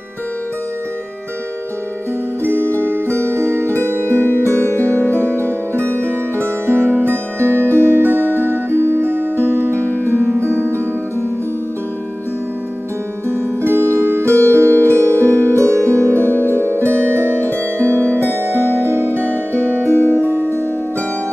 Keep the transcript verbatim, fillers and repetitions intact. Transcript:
(no speech)